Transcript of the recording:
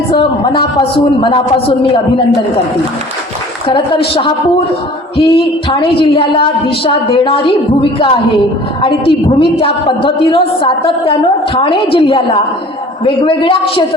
मनापासून मनापासून मी अभिनंदन करते. खरं तर शहापूर ही ठाणे जिल्ह्याला दिशा देणारी भूमिका आहे आणि ती भूमी त्या पद्धतीनं सातत्यानं ठाणे जिल्ह्याला वेगवेगळ्या क्षेत्रात.